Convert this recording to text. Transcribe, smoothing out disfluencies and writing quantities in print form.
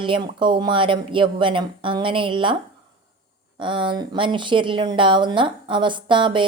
കൗമാരം, യൗവനം അങ്ങനെയുള്ള മനുഷ്യരിലുണ്ടാവുന്ന.